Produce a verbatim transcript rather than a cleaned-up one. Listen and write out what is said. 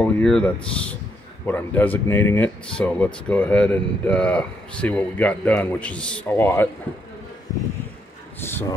Year. That's what I'm designating it. So let's go ahead and uh, see what we got done, which is a lot. So.